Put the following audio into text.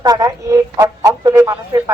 তারা এই অঞ্চলের মানুষের।